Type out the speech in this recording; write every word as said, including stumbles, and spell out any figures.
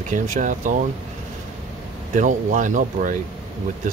Camshaft on, they don't line up right with this.